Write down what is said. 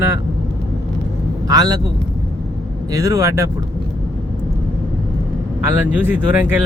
వాళ్ళకు ఎదురు పడ్డప్పుడు వాళ్ళని చూసి దూరంకి వెళ్ళి.